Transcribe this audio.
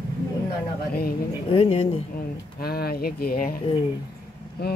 나나가. 네, 네. 아, 여기에. 응.